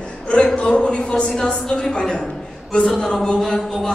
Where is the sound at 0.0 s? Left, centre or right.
Left.